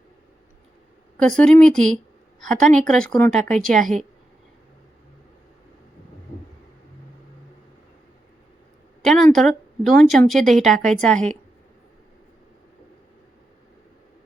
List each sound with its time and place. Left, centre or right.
1.1 s speech: centre
9.0 s speech: centre